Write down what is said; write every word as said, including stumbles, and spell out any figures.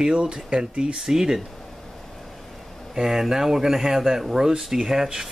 Peeled and deseeded. And now we're gonna have that roasty hatch.